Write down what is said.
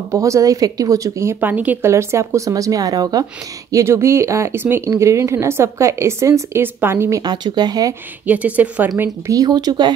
बहुत ज़्यादा इफेक्टिव हो चुकी हैं। पानी के कलर से आपको समझ में आ रहा होगा, ये जो भी इसमें इंग्रेडिएंट है ना, सबका एसेंस इस पानी में आ चुका है। ये अच्छे से फर्मेंट भी हो चुका है।